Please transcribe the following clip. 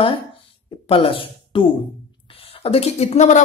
है +2। अब देखिए इतना बड़ा।